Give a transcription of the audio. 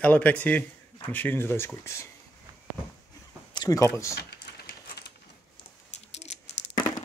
Allopex here, going to shoot into those squigs. Squig hoppers.